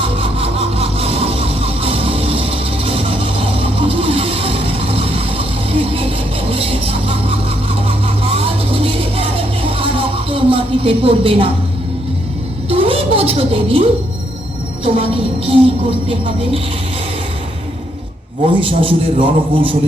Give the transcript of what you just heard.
আর ওদের এক ফোঁটা রক্ত মাটিতে পড়বে না। তুমি বোঝো দেবী, তোমাকে কি করতে হবে। মহিষাসুরের রণকৌশলে।